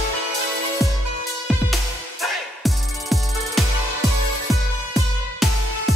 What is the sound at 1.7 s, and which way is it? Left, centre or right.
Music, centre.